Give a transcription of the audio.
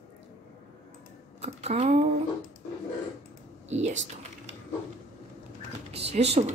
Cacao. Y esto. ¿Qué es eso?